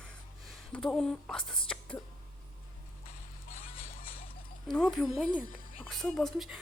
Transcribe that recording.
Bu da onun hastası çıktı. Ne yapıyor manyak? Aksesuar basmış.